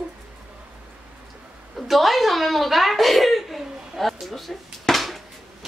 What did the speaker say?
Dois no mesmo lugar? É você.